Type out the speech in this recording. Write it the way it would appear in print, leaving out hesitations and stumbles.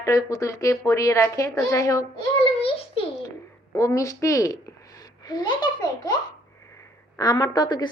ওই পুতুলকে পরিয়ে রাখে। তো যাই হোক, হলো মিষ্টি। ও মিষ্টি। আমার তো অত কিছু।